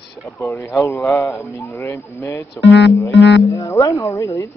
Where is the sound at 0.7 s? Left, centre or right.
Left.